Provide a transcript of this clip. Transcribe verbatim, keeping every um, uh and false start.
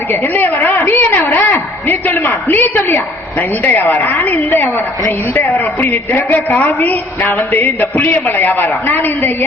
என்ன வியாபாரம்? நீ என்ன வர? நீ சொல்லுமா. நீ சொல்லியா? நான் இந்த வியாபாரம். நானும் இந்த வியாபாரம். என்ன இந்த வியாபாரம் எப்படி நிட்ட? எங்க காமி? நான் வந்து இந்த புளியமலை வியாபாரம். நான் இந்த.